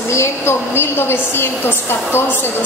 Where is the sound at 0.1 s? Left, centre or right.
Left.